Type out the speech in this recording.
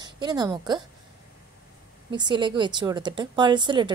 ഇനി നമുക്ക് മിക്സിയിലേക്ക് വെച്ച് കൊടുത്തിട്ട് പൾസിലിട്ട്.